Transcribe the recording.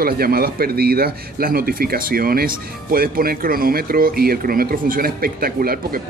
Las llamadas perdidas, las notificaciones, puedes poner cronómetro y el cronómetro funciona espectacular porque